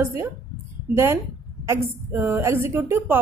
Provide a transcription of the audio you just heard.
There. Then executive power.